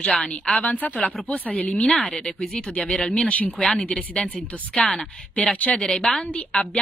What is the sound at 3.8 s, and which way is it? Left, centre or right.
A woman's voice, left.